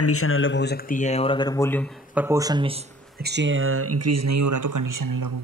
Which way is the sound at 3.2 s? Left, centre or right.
Right.